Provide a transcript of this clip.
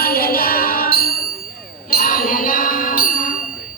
La la.